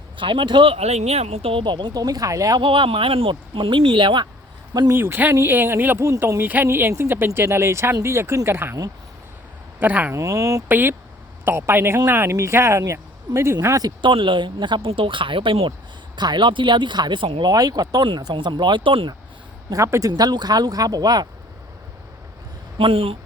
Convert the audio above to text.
ขายมาเถอะอะไรอย่างเงี้ยบางโตบอกบางโตไม่ขายแล้วเพราะว่าไม้มันหมดมันไม่มีแล้วอะมันมีอยู่แค่นี้เอง อันนี้เราพูดตรงมีแค่นี้เอง ซึ่งจะเป็น generation ที่จะขึ้นกระถางปี๊บต่อไปในข้างหน้านี่มีแค่เนี่ยไม่ถึง50ต้นเลยนะครับบางโตขายไปหมด ขายรอบที่แล้วที่ขายไป200กว่าต้นอ่ะ200-300ต้นอ่ะ นะครับ ไปถึงท่านลูกค้าลูกค้าบอกว่า มัน